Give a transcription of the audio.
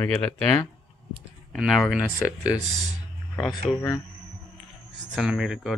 We get it there. And now we're gonna set this crossover. It's telling me to go